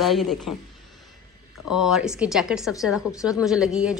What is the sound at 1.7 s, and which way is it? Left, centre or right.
A woman's voice, centre.